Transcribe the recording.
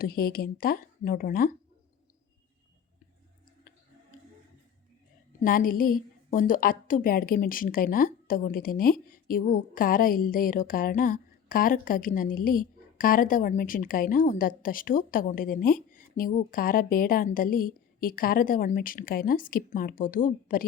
ಹೇಗೆ ಅಂತ ನೋಡೋಣ. ನಾನಿಲ್ಲಿ ಒಂದು 10 ಬ್ಯಾಡಗಿ ಮೆಣಸಿನ್ಕಾಯಿನ ತಗೊಂಡಿದ್ದೀನಿ. ಇವು ಖಾರ ಇಲ್ಲದೆ ಇರೋ ಕಾರಣ ಖಾರಕ್ಕಾಗಿ ನಾನಿಲ್ಲಿ ಖಾರದ ಒಣಮೆಣ್ಸಿನ್ಕಾಯಿನ ಒಂದು 10ಅಷ್ಟು ತಗೊಂಡಿದ್ದೀನಿ. ನೀವು ಖಾರ ಬೇಡ ಅಂದಲ್ಲಿ ಈ ಖಾರದ ಒಣಮೆಣ್ಸಿನ್ಕಾಯಿನ ಸ್ಕಿಪ್ ಮಾಡ್ಬೋದು. ಬರೀ.